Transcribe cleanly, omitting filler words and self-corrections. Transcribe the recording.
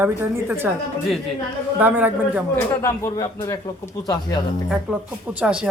গাভীটা নিতে চায়, জি জি। দামে রাখবেন কেমন? এটা দাম পড়বে আপনার 1,85,000 টাকা। 1,85,000।